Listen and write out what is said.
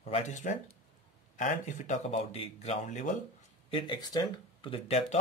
Right, student? And if we talk about the ground level, it extends to the depth